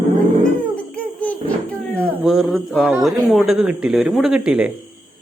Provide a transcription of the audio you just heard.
വെറുതെ ഒരു മൂടക്ക് കിട്ടിയില്ലേ? ഒരു മൂട് കിട്ടിയില്ലേ?